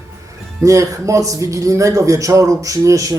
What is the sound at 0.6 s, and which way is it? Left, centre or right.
A man's voice, right.